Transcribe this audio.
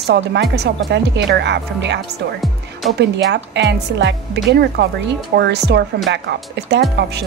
Install the Microsoft Authenticator app from the App Store. Open the app and select Begin Recovery or Restore from Backup if that option.